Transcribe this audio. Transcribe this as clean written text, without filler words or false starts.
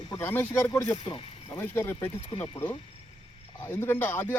ఇప్పుడు రమేష్ గారికి కూడా చెప్తున్నాం, రమేష్ గారు రేపు పెట్టించుకున్నప్పుడు, ఎందుకంటే అది.